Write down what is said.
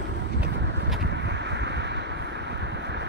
(no speech)